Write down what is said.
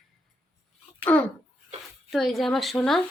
তো এই যে আমার সোনা।